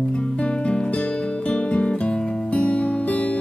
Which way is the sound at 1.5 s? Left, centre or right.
Left.